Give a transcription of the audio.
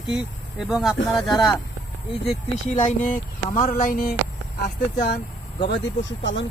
কি এবং আপনারা যারা এই যে কৃষি লাইনে, খামার লাইনে আসতে চান, গবাদি পশু পালন।